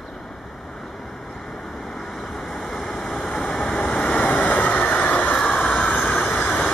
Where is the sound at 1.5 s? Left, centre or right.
Centre.